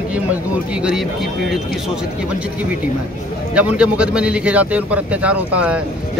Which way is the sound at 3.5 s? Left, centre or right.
Centre.